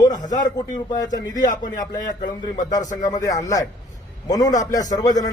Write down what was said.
2000 कोटी रुपयाचा निधी आपण आपल्या या कळमनुरी मतदारसंघामध्ये आणलाय. म्हणून आपल्या सर्वजणांनी.